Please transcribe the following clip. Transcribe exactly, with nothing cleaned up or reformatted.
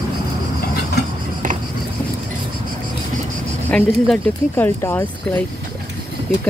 And this is a difficult task, like you can.